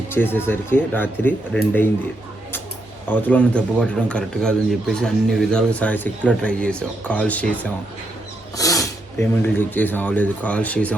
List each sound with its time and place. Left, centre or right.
0.1 s speech: centre
3.1 s speech: centre